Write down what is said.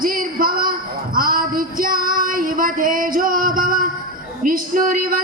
భవ ఆదిత్యా ఇవ తేజో భవ విష్ణురివ.